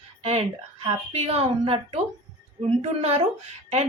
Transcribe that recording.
And హ్యాపీగా ఉన్నట్టు ఉంటున్నారు. అండ్.